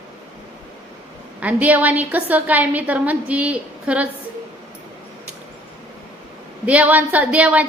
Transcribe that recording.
आणि देवानी कसं काय, मी तर म्हणती खरंच देवांच्या.